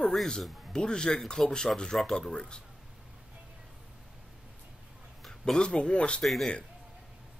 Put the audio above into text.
Reason, Buttigieg and Klobuchar just dropped out the race. But Elizabeth Warren stayed in.